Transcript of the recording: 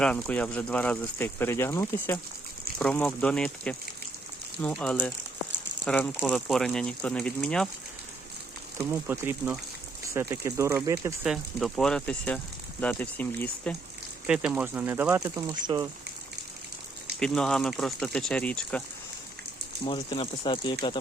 Зранку я вже два рази встиг передягнутися, промок до нитки. Ну, але ранкове порання ніхто не відміняв, тому потрібно все-таки доробити все, допоратися, дати всім їсти. Пити можна не давати, тому що під ногами просто тече річка. Можете написати, яка там.